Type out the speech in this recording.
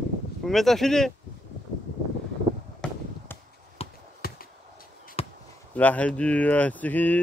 Faut mettre un filet. L'arrêt du Syrie.